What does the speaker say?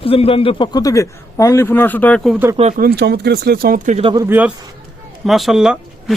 Pigeon ব্র্যান্ডের পক্ষ থেকে অনলি 1500 টাকা কবুতর ক্রয় করুন। চমৎকার স্লে, চমৎকার গেটআপের ভিউয়ার্স, মাশাল্লাহ।